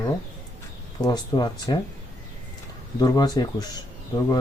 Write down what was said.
প্রস্থ হচ্ছে, দৈর্ঘ্য হচ্ছে 21, দৈর্ঘ্য।